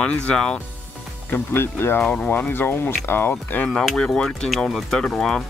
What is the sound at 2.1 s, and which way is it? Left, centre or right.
Speech, left.